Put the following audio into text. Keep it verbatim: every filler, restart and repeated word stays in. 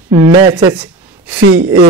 ماتت في.